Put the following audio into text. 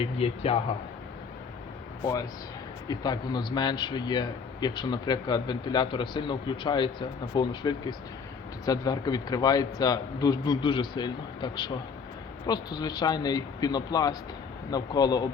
Як є тяга. Ось. І так воно зменшує. Якщо, наприклад, вентилятор сильно включається на повну швидкість, то ця дверка відкривається дуже, ну, дуже сильно. Так що просто звичайний пінопласт навколо.